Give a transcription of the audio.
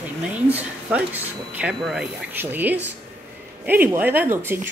It means, folks, what cabaret actually is. Anyway, that looks interesting.